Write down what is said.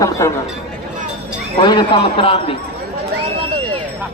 సంవత్సరం పోయిన సంవత్సరాన్ని.